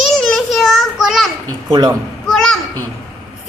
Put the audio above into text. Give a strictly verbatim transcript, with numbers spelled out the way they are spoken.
மிகவும் குளம். ம், புலம். புலம். ம்.